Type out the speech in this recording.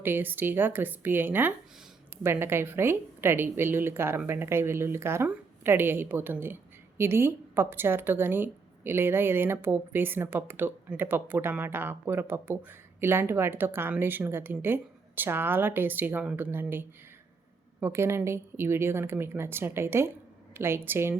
టేస్టీగా క్రిస్పీ అయిన బెండకాయ ఫ్రై రెడీ. వెల్లుల్లి కారం, బెండకాయ వెల్లుల్లి కారం రెడీ అయిపోతుంది. ఇది పప్పుచారుతో కానీ లేదా ఏదైనా పోపు వేసిన పప్పుతో, అంటే పప్పు టమాటా, ఆకుకూర పప్పు ఇలాంటి వాటితో కాంబినేషన్గా తింటే చాలా టేస్టీగా ఉంటుందండి. ఓకేనండి, ఈ వీడియో కనుక మీకు నచ్చినట్టయితే లైక్ చేయండి.